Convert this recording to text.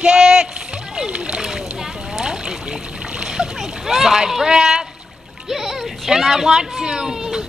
Kicks. Side breath. And I want to